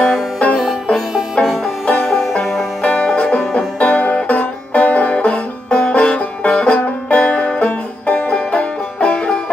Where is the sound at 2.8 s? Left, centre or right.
Left.